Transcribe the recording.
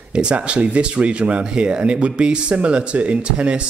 It's actually this region around here, and it would be similar to in tennis.